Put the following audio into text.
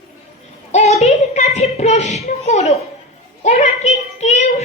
ওদের কাছে প্রশ্ন করো, ওরা কি কেউ?